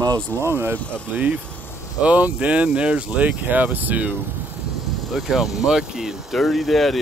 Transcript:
Miles long, I believe. Oh, and then there's Lake Havasu. Look how mucky and dirty that